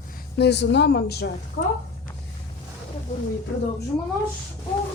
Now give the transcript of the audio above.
Внизу на манжетках. Приберу і продовжимо наш огляд.